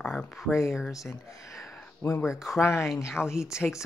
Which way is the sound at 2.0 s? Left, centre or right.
Left.